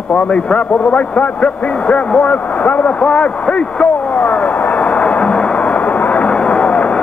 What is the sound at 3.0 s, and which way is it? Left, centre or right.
A man's voice, left.